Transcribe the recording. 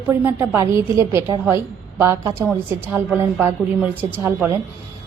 পরিমাণটা বাড়িয়ে দিলে বেটার হয়, বা কাঁচামরিচের ঝাল বলেন বা গুঁড়ি মরিচের ঝাল বলেন।